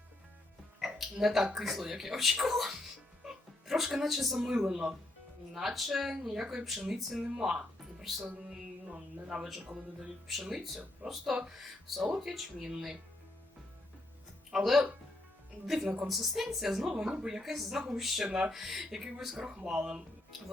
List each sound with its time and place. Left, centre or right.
1.2 s a woman's voice: centre
2.4 s music: centre
4.4 s speech: centre
5.5 s speech: centre
9.3 s speech: centre
10.2 s a woman's voice: centre
10.5 s speech: right
14.5 s a woman's voice: centre
17.0 s speech: centre
17.4 s a woman's voice: centre